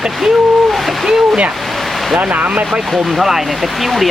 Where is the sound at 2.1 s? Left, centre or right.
Right.